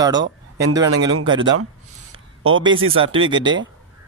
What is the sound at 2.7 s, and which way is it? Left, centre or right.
Speech, right.